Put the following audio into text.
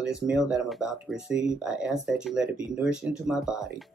This meal that I'm about to receive, I ask that you let it be nourishing to my body.